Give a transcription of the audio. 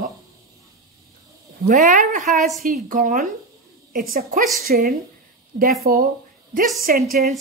Where has he gone? It's a question. Therefore, this sentence